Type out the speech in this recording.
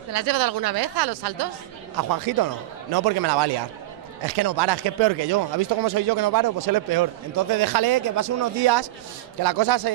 ¿Te la has llevado alguna vez a los saltos? A Juanjito no, no porque me la va a liar. Es que no para, es que es peor que yo. ¿Has visto cómo soy yo que no paro? Pues él es peor. Entonces déjale que pase unos días, que la cosa se